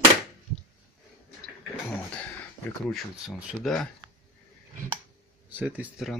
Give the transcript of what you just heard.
Вот. Прикручивается он сюда, с этой стороны.